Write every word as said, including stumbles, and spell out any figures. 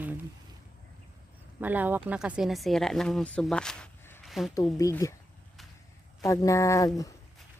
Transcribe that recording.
Malawak na kasi nasira ng suba, ng tubig. Pag nag